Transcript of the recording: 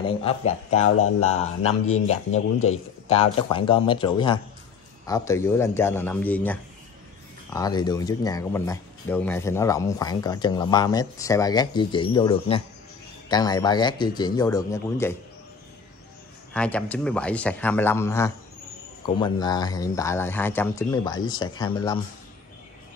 Đang ốp gạch cao lên là 5 viên gạch nha quý anh chị, cao chắc khoảng có 1,5 mét ha. Ốp từ dưới lên trên là 5 viên nha. Thì đường trước nhà của mình đây, đường này thì nó rộng khoảng cỡ chừng là 3 mét, xe ba gác di chuyển vô được nha. Căn này ba gác di chuyển vô được nha quý anh chị. 297/25 ha. Của mình là hiện tại là 297/25.